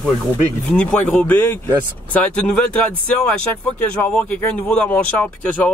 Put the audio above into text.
Gros big. Vinny.grosbig. Yes. Ça va être une nouvelle tradition. À chaque fois que je vais avoir quelqu'un de nouveau dans mon char puis que je vais avoir